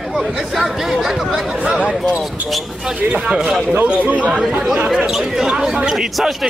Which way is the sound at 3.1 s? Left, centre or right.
Centre.